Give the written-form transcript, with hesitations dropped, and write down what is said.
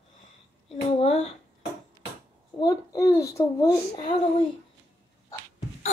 You know what? What is the way Natalie?